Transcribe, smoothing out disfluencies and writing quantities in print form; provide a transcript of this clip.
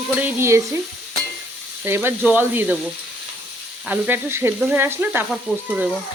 করেই দিয়েছি। তো এবার জল দিয়ে দেবো। আলুটা একটু সেদ্ধ হয়ে আসলে তারপর পোস্ত দেবো।